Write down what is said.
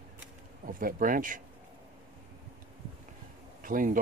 of that branch, cleaned